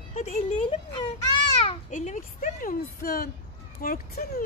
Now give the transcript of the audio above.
Hadi elleyelim mi? Ellemek istemiyor musun? Korktun mu?